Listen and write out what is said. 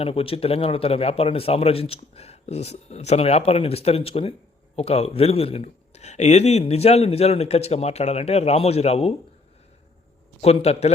వచ్చి తెలంగాణలో తన వ్యాపారాన్ని విస్తరించుకొని ఒక వెలుగు వెలిగిండు. ఏది నిజాలు నిక్కచ్చిగా మాట్లాడాలంటే రామోజీరావు కొంత.